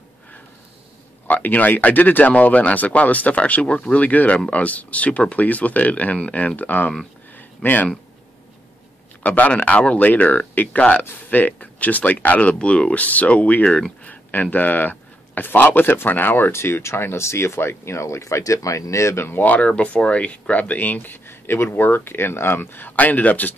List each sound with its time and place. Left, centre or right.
1.2 s speech: left
7.3 s a sound: left
9.2 s a man's voice: left
19.4 s speech: left